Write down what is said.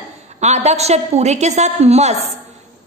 आधा अक्षर पूरे के साथ मस।